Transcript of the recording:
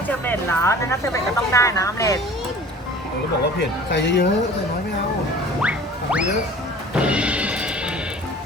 เชอร์เบตเหรอนั่นก็เชอร์เบตก็ต้องได้นะออมเล็ต ผมก็บอกว่าเผ็ดใส่เยอะๆใส่น้อยไม่เอา ใส่เยอะ